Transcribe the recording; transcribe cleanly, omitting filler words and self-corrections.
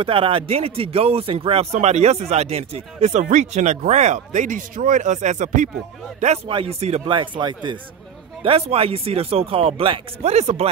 Without identity goes and grabs somebody else's identity. It's a reach and a grab. They destroyed us as a people. That's why you see the blacks like this. That's why you see the so-called blacks. What is a black?